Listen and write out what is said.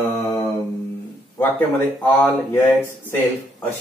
वाक्यामध्ये all, x, self अशी.